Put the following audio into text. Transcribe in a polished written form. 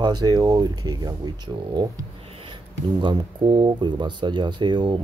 하세요. 이렇게 얘기하고 있죠. 눈 감고 그리고 마사지 하세요.